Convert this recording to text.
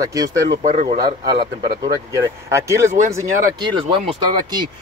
Aquí usted lo puede regular a la temperatura que quiere. Aquí les voy a enseñar, aquí les voy a mostrar aquí.